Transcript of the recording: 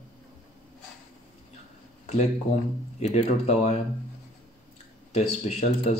کلیک کوم، edit ورته وایم، paste special ته.